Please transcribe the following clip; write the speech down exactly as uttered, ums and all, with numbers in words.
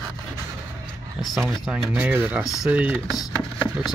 That's the only thing there that I see. It looks